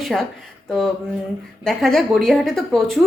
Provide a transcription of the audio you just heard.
শাক। তো দেখা যাক, গড়িয়াহাটে তো প্রচুর।